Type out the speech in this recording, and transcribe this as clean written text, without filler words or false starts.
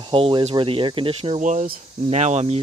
Hole is where the air conditioner was. Now I'm